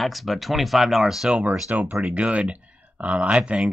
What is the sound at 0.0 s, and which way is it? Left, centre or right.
Speech, centre.